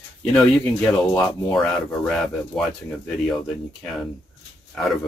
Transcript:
You know, you can get a lot more out of a rabbit watching a video than you can out of a